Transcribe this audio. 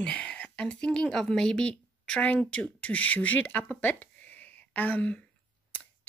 I'm thinking of maybe trying to zhuzh it up a bit.